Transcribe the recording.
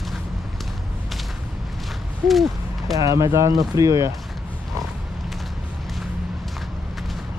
Ya me está dando frío ya.